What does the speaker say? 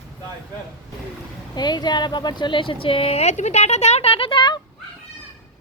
এই যে আরাব আবার চলে এসেছে। এই তুমি টাটা দাও, টাটা দাও।